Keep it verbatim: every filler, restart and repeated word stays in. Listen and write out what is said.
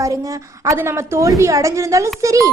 பாருங்க. அது நம்ம தோல்வி அடைஞ்சிருந்தாலும் சரி.